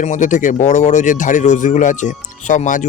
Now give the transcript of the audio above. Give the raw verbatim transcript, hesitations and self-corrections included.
এর মধ্যে থেকে বড় বড় যে ধাড়ি রোজগুলো আছে সব মাছ।